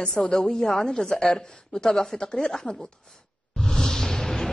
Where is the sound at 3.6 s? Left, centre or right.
Centre.